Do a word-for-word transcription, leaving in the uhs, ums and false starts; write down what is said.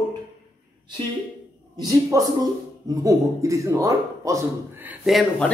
See, is it possible? No, it is not possible. Then what?